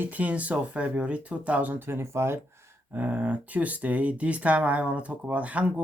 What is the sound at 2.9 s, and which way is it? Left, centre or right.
Speech, right.